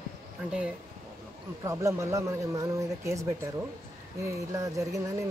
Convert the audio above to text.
అంటే ప్రాబ్లం వల్ల మనకి మన మీద కేసు పెట్టారు. ఇలా జరిగిందని.